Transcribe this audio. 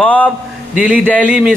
Neli daily.